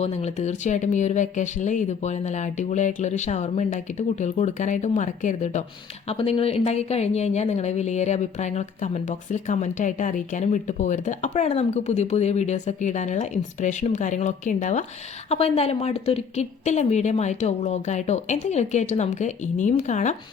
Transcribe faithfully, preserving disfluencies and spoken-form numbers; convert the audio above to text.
നിങ്ങൾ തീർച്ചയായിട്ടും ഈ ഒരു വെക്കേഷനിൽ ഇതുപോലെ നല്ല അടിപൊളിയായിട്ടുള്ളൊരു ഷവർമ ഉണ്ടാക്കിയിട്ട് കുട്ടികൾക്ക് കൊടുക്കാനായിട്ട് മറക്കരുത് കേട്ടോ. അപ്പോൾ നിങ്ങൾ ഉണ്ടാക്കി കഴിഞ്ഞ് കഴിഞ്ഞാൽ നിങ്ങളുടെ വിലയേറിയ അഭിപ്രായങ്ങളൊക്കെ കമൻറ്റ് ബോക്സിൽ കമൻറ്റായിട്ട് അറിയിക്കാനും വിട്ടു പോകരുത്. അപ്പോഴാണ് നമുക്ക് പുതിയ പുതിയ വീഡിയോസൊക്കെ ഇടാനുള്ള ഇൻസ്പിറേഷനും കാര്യങ്ങളൊക്കെ ഉണ്ടാവുക. അപ്പോൾ എന്തായാലും അടുത്തൊരു കിടിലൻ വീഡിയോ ആയിട്ടോ വ്ളോഗായിട്ടോ എന്തെങ്കിലുമൊക്കെ ആയിട്ട് നമുക്ക് ഇനിയും കാണാം.